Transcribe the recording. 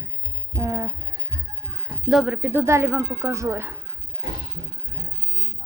Добре, піду далі вам покажу.